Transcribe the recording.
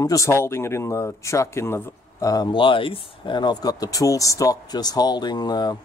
I'm just holding it in the chuck in the lathe, and I've got the tool stock just holding the